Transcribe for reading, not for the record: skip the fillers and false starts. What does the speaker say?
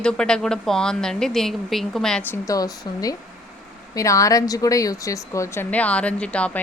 దుపట్టా కూడా బాగుందండి. దీనికి పింక్ మ్యాచింగ్తో వస్తుంది. మీరు ఆరెంజ్ కూడా యూజ్ చేసుకోవచ్చు అండి. Orange top.